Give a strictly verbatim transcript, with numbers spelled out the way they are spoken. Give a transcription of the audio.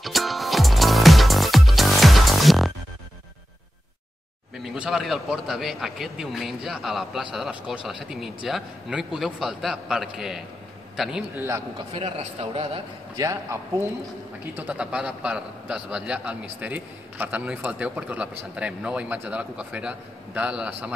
Benvinguts a Barri del Port T V. Aquest diumenge a la plaça de les Cols a les set i mitja no hi podeu faltar perquè tenim la Cucafera restaurada ja a punt, aquí tota tapada per desvetllar el misteri, per tant no hi falteu perquè us la presentarem. Nova imatge de la Cucafera de la samarreta.